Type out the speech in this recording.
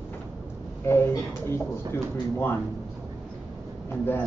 A equals 2, 3, 1, and then